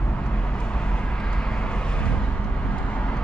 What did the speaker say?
(no speech)